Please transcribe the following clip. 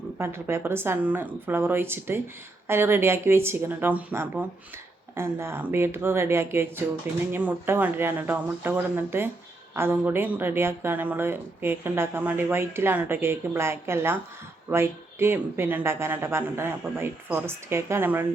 Butter paper sun flower ഒഴിച്ചിട്ട് അതിൽ റെഡിയാക്കി വെച്ചിരിക്കണം കേട്ടോ. അപ്പോൾ എന്താ ബീറ്റർ റെഡിയാക്കി വെച്ചു. പിന്നെ ഇനി മുട്ട കൊണ്ടുവരികയാണ് കേട്ടോ. മുട്ട കൊടുന്നിട്ട് അതും കൂടി റെഡിയാക്കുകയാണ് നമ്മൾ കേക്ക് ഉണ്ടാക്കാൻ വേണ്ടി. വൈറ്റിലാണ് കേട്ടോ കേക്ക്, ബ്ലാക്ക് അല്ല, വൈറ്റ് പിന്നെ ഉണ്ടാക്കാനായിട്ടോ പറഞ്ഞിട്ട്. അപ്പോൾ വൈറ്റ് ഫോറസ്റ്റ് കേക്കാണ് നമ്മൾ.